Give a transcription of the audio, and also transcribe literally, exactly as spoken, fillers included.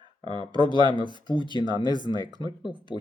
Е, Проблеми в Путіна не зникнуть. Ну, в